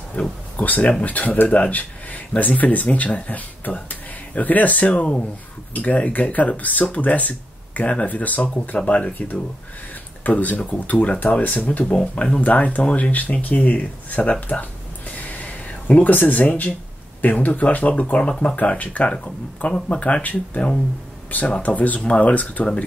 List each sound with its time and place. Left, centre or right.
0.2 s speech: left
11.8 s speech: centre
12.4 s speech: left
14.5 s a sound: left
17.2 s speech: left
19.7 s speech: left